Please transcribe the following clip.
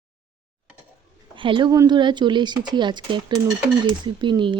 Hello বন্ধুরা, চলে এসেছি আজকে একটা নতুন রেসিপি নিয়ে।